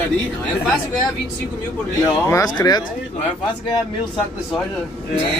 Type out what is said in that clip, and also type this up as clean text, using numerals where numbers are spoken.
Não é fácil ganhar 25 mil por mês. Não, mas credo. Não é fácil ganhar 1.000 sacos de soja. É.